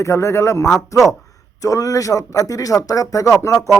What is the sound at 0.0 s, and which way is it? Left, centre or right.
A man's voice, left.